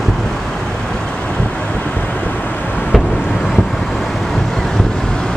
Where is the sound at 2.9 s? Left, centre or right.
Centre.